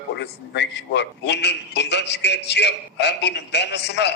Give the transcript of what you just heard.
Polisin ne işi var? Bundan şikayetçiyim. Hem bunun danasına.